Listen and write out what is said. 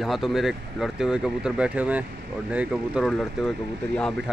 यहाँ तो मेरे लड़ते हुए कबूतर बैठे हुए हैं और नए कबूतर और लड़ते हुए कबूतर यहाँ बिठाए।